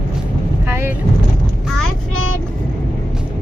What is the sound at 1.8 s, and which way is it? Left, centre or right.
Child singing, left.